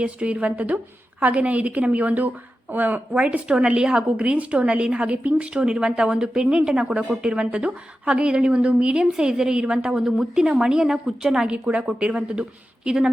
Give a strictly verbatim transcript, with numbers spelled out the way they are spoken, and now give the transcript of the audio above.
ಅಷ್ಟು ಇರುವಂಥದ್ದು. ಹಾಗೆಯೇ ಇದಕ್ಕೆ ನಮಗೆ ಒಂದು ವೈಟ್ ಸ್ಟೋನಲ್ಲಿ ಹಾಗೂ ಗ್ರೀನ್ ಸ್ಟೋನಲ್ಲಿ ಹಾಗೆ ಪಿಂಕ್ ಸ್ಟೋನ್ ಇರುವಂಥ ಒಂದು ಪೆಂಡೆಂಟನ್ನು ಕೂಡ ಕೊಟ್ಟಿರುವಂಥದ್ದು. ಹಾಗೆ ಇದರಲ್ಲಿ ಒಂದು ಮೀಡಿಯಂ ಸೈಜ್ ಇರುವಂಥ ಒಂದು ಮುತ್ತಿನ ಮಣಿಯನ್ನು ಕುಚ್ಚನಾಗಿ ಕೂಡ ಕೊಟ್ಟಿರುವಂಥದ್ದು. ಇದು.